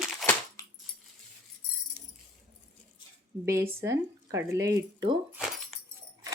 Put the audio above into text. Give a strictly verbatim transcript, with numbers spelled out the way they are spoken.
ಬೇಸನ್, ಕಡಲೆ ಹಿಟ್ಟು.